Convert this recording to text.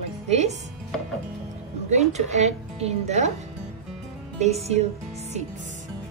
Like this. I'm going to add in the basil seeds.